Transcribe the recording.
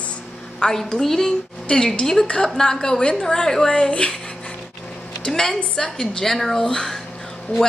Are you bleeding? Did your DivaCup not go in the right way? Do men suck in general?